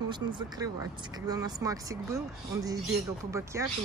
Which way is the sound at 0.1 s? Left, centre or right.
Centre.